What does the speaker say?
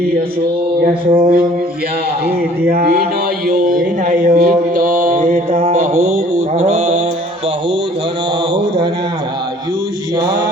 યશો યશો વિદ્યા વિદ્યા વિનયો વિનયો વિત્ત વિત્ત બહુપુત્ર બહુધન બહુધન આયુષ્ય.